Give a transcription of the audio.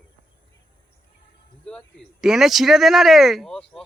টেনে ছিঁড়ে দে না রে।